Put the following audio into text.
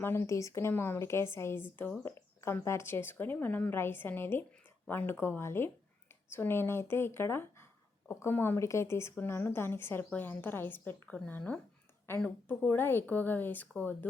మనం తీసుకునే మామిడికాయ సైజుతో కంపేర్ చేసుకొని మనం రైస్ అనేది వండుకోవాలి. సో నేనైతే ఇక్కడ ఒక మామిడికాయ తీసుకున్నాను, దానికి సరిపోయేంత రైస్ పెట్టుకున్నాను. అండ్ ఉప్పు కూడా ఎక్కువగా వేసుకోవద్దు.